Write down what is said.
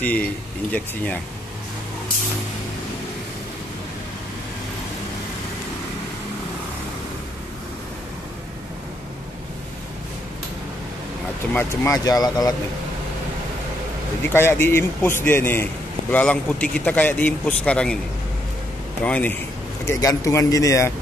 Injeksinya. Macem-macem aja alat-alatnya. Jadi kayak diimpus dia nih. Belalang putih kita kayak diimpus sekarang ini. Cuma ini pakai gantungan gini ya.